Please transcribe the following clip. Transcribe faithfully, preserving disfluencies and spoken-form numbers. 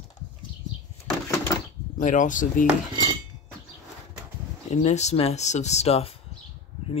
Might also be in this mess of stuff.